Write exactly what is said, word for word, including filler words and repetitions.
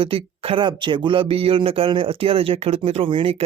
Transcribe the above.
બધી ખરાબ છે. ગુલાબી ઈયળને કારણે અત્યારે જે ખેડૂત મિત્રો વીણી.